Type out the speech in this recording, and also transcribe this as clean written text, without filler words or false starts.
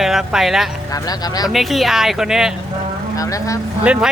ไปแล้ว กลับแล้วกลับแล้ว คนนี้ขี้อายคนนี้ กลับแล้วครับ เล่นไพ่